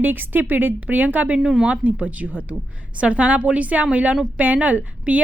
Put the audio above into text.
એપેન્ડિક્સથી પીડિત પ્રિયંકાબેનનું મોત નીપજ્યું હતું. સરથાણા પોલીસે આ મહિલાનું પેનલ.